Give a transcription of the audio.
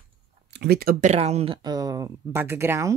with a brown background.